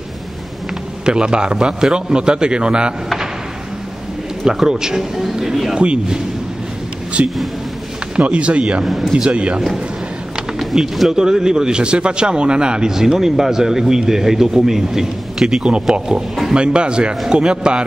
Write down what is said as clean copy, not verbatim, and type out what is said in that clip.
Per la barba, però notate che non ha la croce. Quindi, sì, no, Isaia. L'autore del libro dice: se facciamo un'analisi non in base alle guide, ai documenti, che dicono poco, ma in base a come appare,